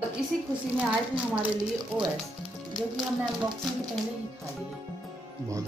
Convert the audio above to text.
इसी खुशी में आए थे हमारे लिए OS, जो कि हमने अनबॉक्सिंग के पहले ही खा लिए। बहुत।